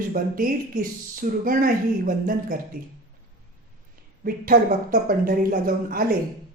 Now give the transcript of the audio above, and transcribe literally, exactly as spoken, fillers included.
बनतील की सुरगणही वंदन करतील. विठ्ठल भक्त पंढरीला जाऊन आले.